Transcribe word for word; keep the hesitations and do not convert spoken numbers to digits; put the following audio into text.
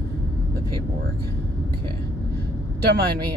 The paperwork. Okay. Don't mind me.